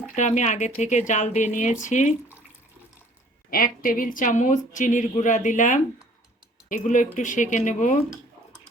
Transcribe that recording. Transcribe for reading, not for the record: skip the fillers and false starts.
আমি আগে থেকে জাল দিয়ে নিয়েছি। 1 টেবিল চামচ চিনির গুঁড়া দিলাম। এগুলো একটু সেকে নেব।